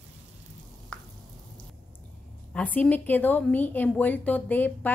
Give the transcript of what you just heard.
Así me quedó mi envuelto de